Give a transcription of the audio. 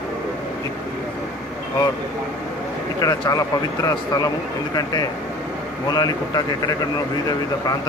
ఇక్కడ చాలా పవిత్ర స్థలము. ఎందుకంటే మౌలాలి గుట్టకు ఎక్కడెక్కడనో వివిధ వివిధ ప్రాంతాల.